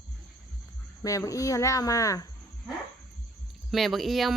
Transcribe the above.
แม่บักอี้หั้นแหละเอามา แม่บักอี้เอา